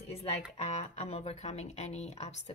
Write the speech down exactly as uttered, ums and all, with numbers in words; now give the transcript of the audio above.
It's like uh, I'm overcoming any obstacle.